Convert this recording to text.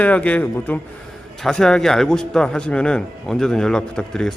뭐 좀 자세하게 알고 싶다 하시면은 언제든 연락 부탁드리겠습니다.